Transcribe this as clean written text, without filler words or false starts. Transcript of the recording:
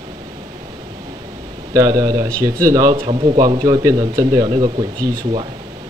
对啊，对啊，对啊，写字然后长曝光就会变成真的有那个轨迹出来。